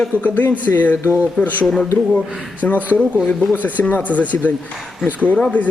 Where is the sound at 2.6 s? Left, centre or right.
Left.